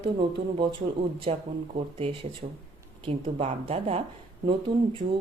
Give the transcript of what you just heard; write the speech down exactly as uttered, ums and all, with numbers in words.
নতুন বছর উদযাপন করতে এসেছো, কিন্তু বাপদাদা নতুন যুগ।